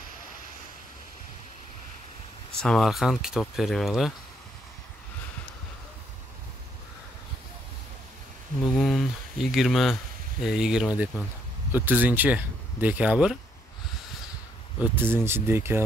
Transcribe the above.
Samarqand kitob perevali. Bugun 20 debman. 30 dekabr. 30 dekabr.